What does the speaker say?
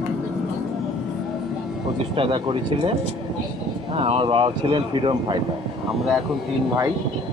প্রতিষ্ঠাতা করেছিলেন। হ্যাঁ, আমার বাবা ছিলেন ফ্রিডম ফাইটার। আমরা এখন তিন ভাই।